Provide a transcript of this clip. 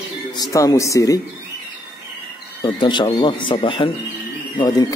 سطام والسيري. غدا ان شاء الله صباحا غادي.